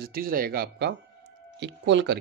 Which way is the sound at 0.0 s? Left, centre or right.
Right.